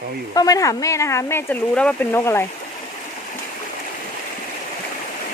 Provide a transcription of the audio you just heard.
ต้องไปถามแม่นะคะ แม่จะรู้แล้วว่าเป็นนกอะไร